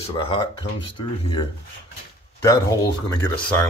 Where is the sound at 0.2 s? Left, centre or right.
Centre.